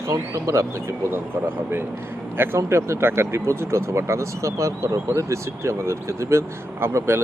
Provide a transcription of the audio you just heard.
Account number আপনাকে প্রদান করা হবে। অ্যাকাউন্টে আপনি টাকা ডিপোজিট অথবা ট্রান্সফার করার পরে রিসিপ্টটি আমাদেরকে দেবেন, আমরা।